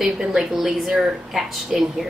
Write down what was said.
They've been like laser etched in here.